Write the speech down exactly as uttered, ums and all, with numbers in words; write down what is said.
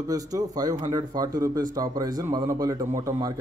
Rupees to five hundred forty rupees top price in Madanapalle tomato market.